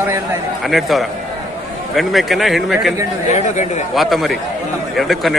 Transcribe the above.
12,000. ಗಂಡು ಮೇಕೆನ ಹೆಣ್ಣು ಮೇಕೆನ? ವಾತಮರಿ. ಎರಡಕ್ಕೂ.